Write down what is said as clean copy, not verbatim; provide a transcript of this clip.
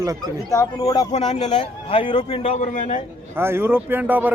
तुम्ही. इथं आपण वोडाफोन आणलेला आहे. हा युरोपियन डॉबरमॅन आहे. हा युरोपियन डॉबर.